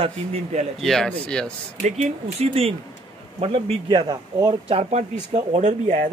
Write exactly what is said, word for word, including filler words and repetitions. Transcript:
तीन दिन पहले चिंतन भाई, यस यस, लेकिन उसी दिन मतलब बिक गया था और चार पांच पीस का ऑर्डर भी आया था।